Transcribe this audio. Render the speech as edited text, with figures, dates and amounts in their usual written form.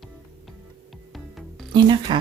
นี่นะคะ